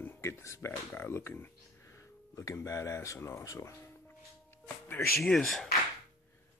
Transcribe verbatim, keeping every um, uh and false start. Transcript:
Get this bad guy looking, looking badass and all. So there she is.